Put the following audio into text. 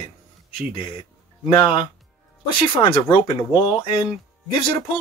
She dead. Nah, but she finds a rope in the wall and gives it a pull.